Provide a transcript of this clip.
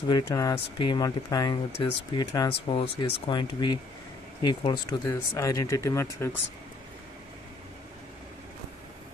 Written as P multiplying with this P transpose is going to be equals to this identity matrix.